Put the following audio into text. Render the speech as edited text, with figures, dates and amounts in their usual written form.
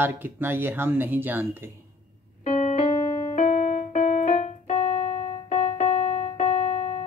कितना ये हम नहीं जानते।